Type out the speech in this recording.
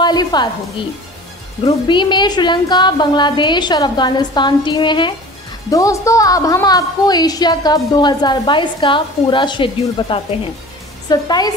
Qualify होगी। Group B में श्रीलंका, बांग्लादेश और अफगानिस्तान टीमें हैं। दोस्तों, अब हम आपको एशिया कप 2022 का पूरा शेड्यूल बताते हैं। 27